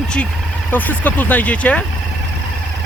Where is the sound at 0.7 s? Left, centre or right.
Left.